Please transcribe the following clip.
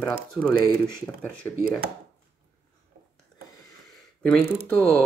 Solo lei riuscire a percepire. Prima di tutto.